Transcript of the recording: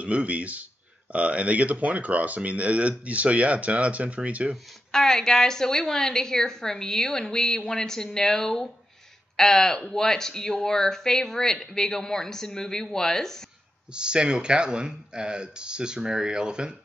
Movies, and they get the point across. I mean, so yeah, 10 out of 10 for me too. All right, guys, so we wanted to hear from you, and we wanted to know what your favorite Viggo Mortensen movie was. Samuel Catlin at Sister Mary Elephant.